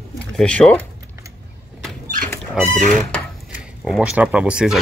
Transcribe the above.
Fechou? Abriu. Vou mostrar pra vocês aqui.